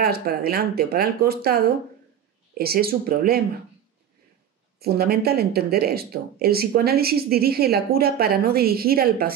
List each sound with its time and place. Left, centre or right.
0.0 s speech: right
4.7 s speech: right